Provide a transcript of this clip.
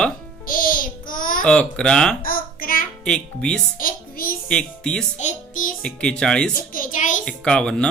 1, 11, 11, 21, 21, 31, 31, 41, 41, 51.